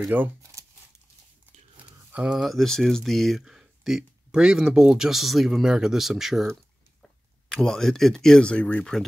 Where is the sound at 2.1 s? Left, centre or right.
Centre.